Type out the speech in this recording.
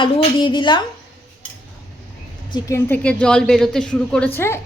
আলুও দিয়ে দিলাম। চিকেন থেকে জল বেরোতে শুরু করেছে।